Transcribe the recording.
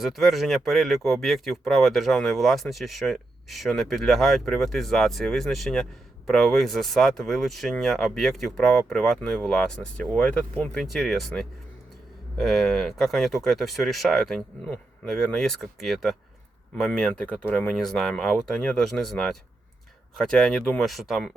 Затвердження переліку об'єктів права державної власності, що не підлягають приватизації, визначення правових засад вилучення об'єктів права приватної власності. О, этот пункт интересный. Как они только это все решают, ну, наверное, есть какие-то моменты, которые мы не знаем, а вот они должны знать. Хотя я не думаю, что там.